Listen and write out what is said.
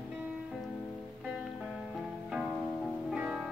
(no speech)